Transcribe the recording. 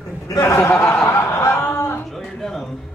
Enjoy your denim.